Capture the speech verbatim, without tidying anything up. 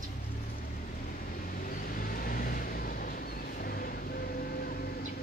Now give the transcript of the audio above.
(no speech)